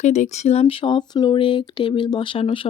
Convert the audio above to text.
দেখছিলাম সব ফ্লোরে টেবিল বসানো। সব।